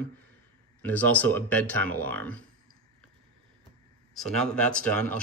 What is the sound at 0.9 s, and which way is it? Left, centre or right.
Speech, centre.